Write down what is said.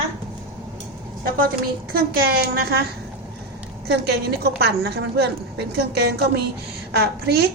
แล้วก็จะมีเครื่องแกงนะคะ เครื่องแกงนี้ก็ปั่นนะคะเพื่อนๆเป็นเครื่องแกงก็มี พริก